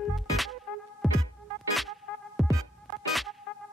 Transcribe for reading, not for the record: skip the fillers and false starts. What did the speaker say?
(no speech)